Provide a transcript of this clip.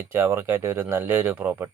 അവർക്കായിട്ട് ഒരു നല്ലൊരു പ്രോപ്പർട്ടി.